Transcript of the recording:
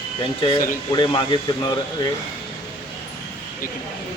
त्यांचे पुढे मागे फिरणारे.